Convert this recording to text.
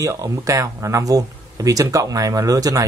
Hiệu ở mức cao là 5V. Tại vì chân cộng này mà lứa chân này.